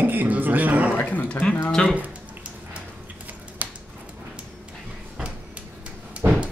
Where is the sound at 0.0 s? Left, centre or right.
Right.